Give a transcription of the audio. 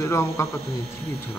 한번 깎았더니 팁이 잘.